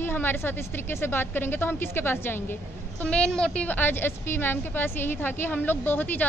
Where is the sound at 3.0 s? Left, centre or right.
Centre.